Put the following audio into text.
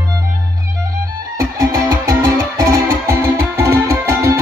(no speech)